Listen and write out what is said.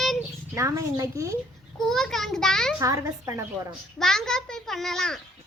நாம இன்னைக்கு கூவக்கிழங்கு தான் ஹார்வெஸ்ட் பண்ண போறோம். வாங்க போய் பண்ணலாம்.